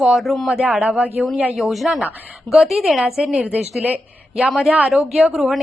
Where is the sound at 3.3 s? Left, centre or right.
Right.